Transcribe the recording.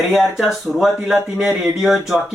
करिअरच्या सुरुवातीला तिने रेडिओ जॉकी.